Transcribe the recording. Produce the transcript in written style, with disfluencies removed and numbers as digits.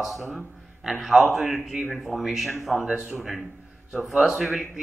Classroom and how to retrieve information from the student. So first we will